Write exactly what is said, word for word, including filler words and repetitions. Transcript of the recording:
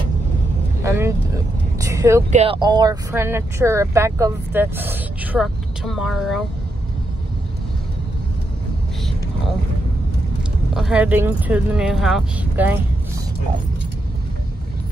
And to get all our furniture back of the truck tomorrow. So we're heading to the new house, guys.